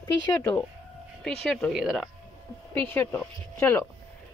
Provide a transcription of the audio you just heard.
पीछे हटो, पीछे हटो, ये जरा पीछे हटो, चलो।